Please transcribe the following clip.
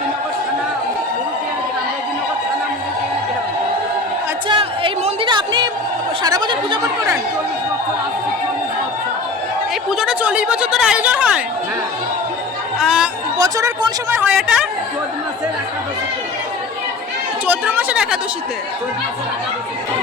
নগর থানা মুরুটিয়া গ্রাম, রেজিনগর থানা মুরুটিয়া গ্রাম। আচ্ছা, এই মন্দিরে আপনি সারা বছর পূজা পাঠ করেন? 40 বছর আসছি, 40 বছর। এই পুজোটা 40 বছর ধরে আয়োজন হয়? হ্যাঁ। বছরের কোন সময় হয় এটা? চৈত মাসের একাদশীতে। চৈত্র মাসের একাদশীতে। চৈত মাসের একাদশীতে।